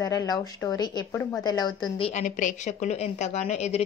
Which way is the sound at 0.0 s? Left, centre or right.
Centre.